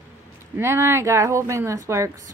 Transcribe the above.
And then I got Hoping This Works.